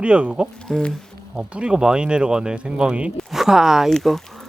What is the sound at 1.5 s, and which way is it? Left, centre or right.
Speech, right.